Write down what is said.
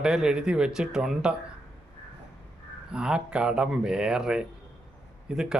കടയിൽ എഴുതി വെച്ചിട്ടുണ്ട്. ആ കടം വേറെ. ഇത്.